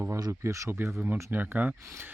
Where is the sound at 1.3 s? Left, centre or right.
Right.